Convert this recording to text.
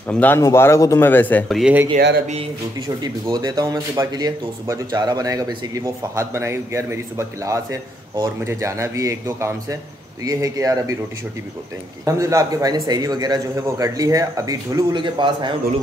रमज़ान मुबारक हो तुम्हें वैसे। और ये है कि यार अभी रोटी शोटी भिगो देता हूँ मैं सुबह के लिए। तो सुबह जो चारा बनाएगा बेसिकली वो फ़हाद बनाएगा, क्योंकि यार मेरी सुबह क्लास है और मुझे जाना भी है एक दो काम से। तो ये है कि यार अभी रोटी शोटी भिगोते हैं इनकी। अल्हम्दुलिल्लाह आपके भाई ने सहरी वगैरह जो है वो कर ली है। अभी ढोलू बुलू के पास आया हूँ, ढोलू।